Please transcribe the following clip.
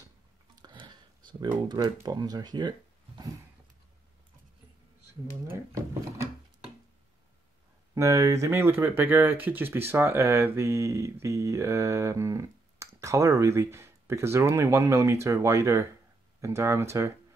So the old red buttons are here. See one there. Now they may look a bit bigger. It could just be the colour really, because they're only 1 millimeter wider in diameter.